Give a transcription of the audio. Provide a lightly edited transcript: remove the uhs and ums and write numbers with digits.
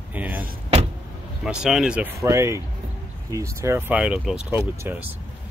And my son is afraid. He's terrified of those COVID tests.